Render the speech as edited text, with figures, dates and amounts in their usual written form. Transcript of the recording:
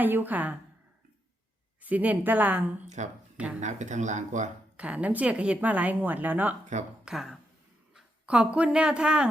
อยู่ค่ะ สิเน้นตาราง ครับเน้นหนักไปทางล่างกว่า ค่ะ น้ำเชี่ยก็เฮ็ดมาหลายงวดแล้วเนาะ ครับ ค่ะ ขอบคุณแนวทาง